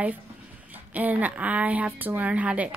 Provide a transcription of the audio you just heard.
And I have to learn how to